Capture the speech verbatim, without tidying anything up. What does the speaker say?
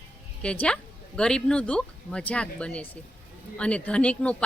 કે જ્યાં ગરીબનું દુઃખ મજાક બને છે અને ધનિકનું.